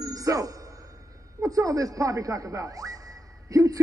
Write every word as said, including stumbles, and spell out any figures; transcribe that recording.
So, what's all this poppycock about? You two.